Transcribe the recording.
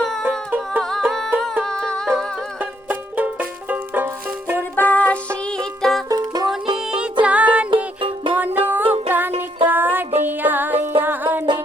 তোর বাঁশিটা মনে জানে, মন প্রাণ কাড়িয়া আনে।